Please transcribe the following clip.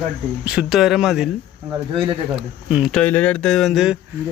சுத்த வர மதில். டாய்லெட்டை காட்டு. டாய்லெட். அடுத்தது வந்து.